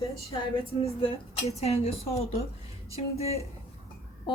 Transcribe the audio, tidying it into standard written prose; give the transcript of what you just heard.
Şerbetimiz de yeterince soğudu. Şimdi